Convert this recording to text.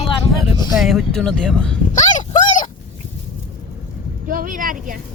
અરે, કાંઈ હુજતું નથી એમાં. જો વીર ગયા.